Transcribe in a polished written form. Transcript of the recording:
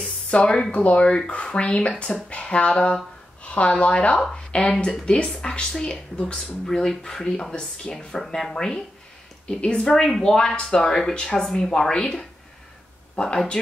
SoGlo Cream to Powder Highlighter. And this actually looks really pretty on the skin from memory. It is very white though, which has me worried, but I do